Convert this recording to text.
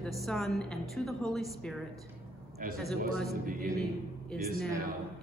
The Son, and to the Holy Spirit, as it was in the beginning, is now,